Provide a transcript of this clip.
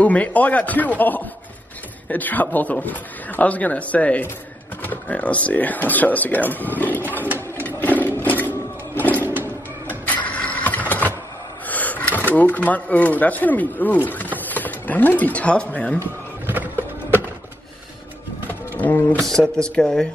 Ooh, mate. Oh, I got two. Oh, it dropped both of them. I was going to say. All right, let's see. Let's try this again. Ooh, come on. Ooh, that's going to be, ooh. That might be tough, man. Set this guy.